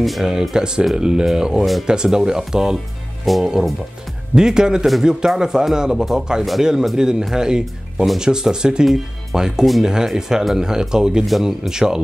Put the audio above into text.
كاس دوري ابطال أوروبا. دي كانت ال review بتاعنا. فأنا لو بتوقع يبقى ريال مدريد النهائي ومانشستر سيتي، وهيكون نهائي فعلا نهائي قوي جدا ان شاء الله.